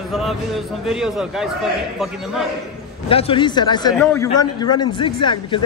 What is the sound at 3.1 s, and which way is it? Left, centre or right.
Speech, centre.